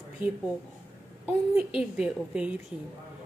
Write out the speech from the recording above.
People only if they obeyed him.